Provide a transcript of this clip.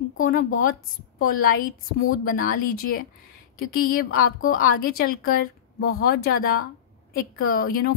को ना बहुत पोलाइट स्मूथ बना लीजिए, क्योंकि ये आपको आगे चलकर बहुत ज़्यादा एक